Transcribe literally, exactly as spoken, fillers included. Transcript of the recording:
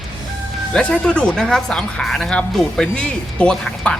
และใช้ตัวดูดนะครับสามขานะครับ ดูดไปที่ตัวถังปั่น